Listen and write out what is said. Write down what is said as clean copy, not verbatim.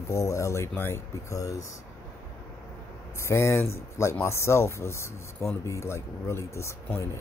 Going with LA Knight because fans like myself is going to be like really disappointed.